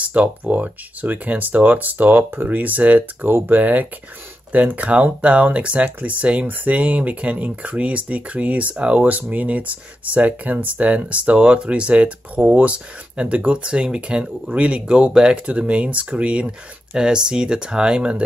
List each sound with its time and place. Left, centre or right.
0.0 s speech: right